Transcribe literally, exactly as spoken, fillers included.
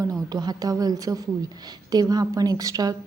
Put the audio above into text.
बनवतो हातावरचं फूल, तेव्हा आपण एक्स्ट्रा.